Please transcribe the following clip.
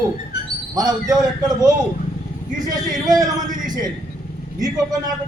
మన ఉద్యోగాలు ఎక్కడ పోవు. తీసేస్తే 20,000 మంది తీసేయాలి. నీకొక నాకు.